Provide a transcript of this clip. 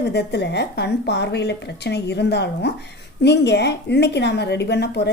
விதத்தில் கண் பார்வையில் பிரச்சனை இருந்தாலும் நீங்கள் இன்றைக்கி நாம் ரெடி பண்ண போகிற